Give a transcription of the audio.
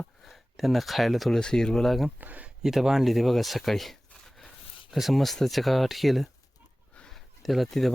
त्यांना खायला थोडंसं हिरवं लागेल. इथं बांधले ते बघा सकाळी कसं मस्त चकाट केलं त्याला तिथं.